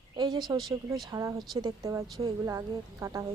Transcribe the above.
এই যে সর্ষেগুলো ঝাড়া হচ্ছে দেখতে পাচ্ছ, এগুলো আগে কাটা হয়ে।